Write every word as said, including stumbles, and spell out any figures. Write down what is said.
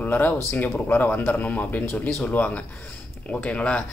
சிங்கப்பூருக்குள்ளார வந்துடணும் அப்படின்னு சொல்லி சொல்லுவாங்க. ஓகேங்களா?